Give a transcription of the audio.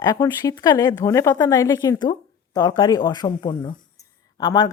এখন শীতকালে ধনেপাতা নাইলে কিন্তু তরকারি অসম্পূর্ণ। আমার।